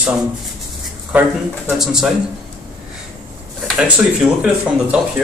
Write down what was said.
Some carton that's inside. Actually, if you look at it from the top here,